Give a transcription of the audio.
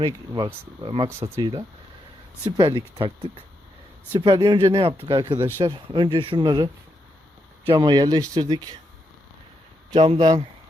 Maksatıyla siperlik taktık. Siperliği önce ne yaptık arkadaşlar? Önce şunları cama yerleştirdik. Camdan